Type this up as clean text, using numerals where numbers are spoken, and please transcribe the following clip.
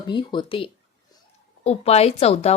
कमी होते. उपाय 14.